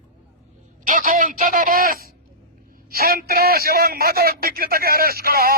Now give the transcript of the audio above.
যখন চাঁদাবাজ, সন্ত্রাস এবং মাদক বিক্রেতাকে অ্যারেস্ট করা হয়।